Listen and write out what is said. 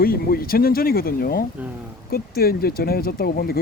거의 뭐 2000년 전이거든요. 그때 이제 전해졌다고 보는데.